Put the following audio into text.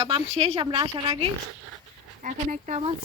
আম শেষ আমরা আসার আগে। এখন একটা আম আছে।